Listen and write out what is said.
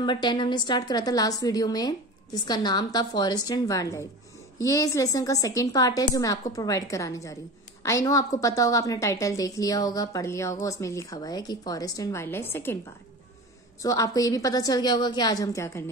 Number 10 हमने start करा था लास्ट वीडियो में, जिसका नाम था forest and wild life. ये इस लेसन का सेकंड पार्ट है जो मैं आपको प्रोवाइड कराने जा रही हूँ। I know आपको पता होगा, आपने टाइटल देख लिया होगा, पढ़ लिया होगा, उसमें लिखा हुआ है कि forest and wildlife second part. So आपको ये भी पता चल गया होगा कि आज हम क्या करने।